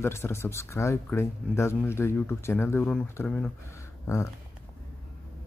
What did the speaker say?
در سره subscribe کړئ. دا زموږ د یوټیوب channel دی ورونو محترمینو.